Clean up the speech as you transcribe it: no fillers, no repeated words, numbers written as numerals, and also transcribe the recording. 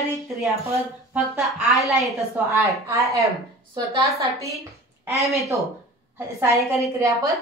क्रियापद फक्त आयला येत असतो. I, I am. स्वतःसाठी एम येतो सहाय्यकारी क्रियापद.